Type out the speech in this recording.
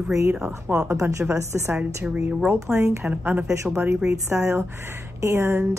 Read, well, a bunch of us decided to read role-playing, kind of unofficial buddy read style, and